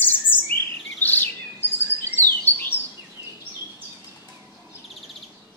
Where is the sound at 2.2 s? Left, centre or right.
Left.